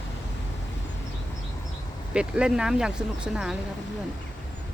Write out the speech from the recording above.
เป็ดเล่นน้ำอย่างสนุกสนานเลยค่ะเพื่อนๆ